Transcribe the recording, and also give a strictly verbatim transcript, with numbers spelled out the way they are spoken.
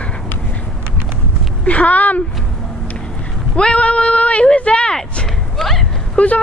Um. Wait, wait, wait, wait, wait. Who is that? What? Who's over?